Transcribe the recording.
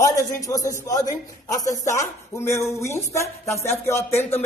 Olha, gente, vocês podem acessar o meu Insta, tá certo? Que eu atendo também.